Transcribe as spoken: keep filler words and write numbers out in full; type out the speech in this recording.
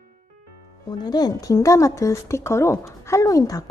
오늘은 딩가마트 스티커로 할로윈.